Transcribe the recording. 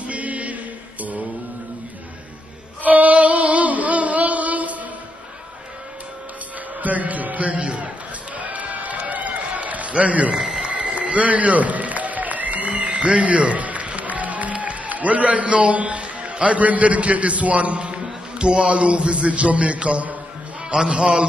Me. Oh, oh. Thank you, thank you. Thank you. Thank you. Thank you. Well, right now, I go and dedicate this one to all who visit Jamaica and all.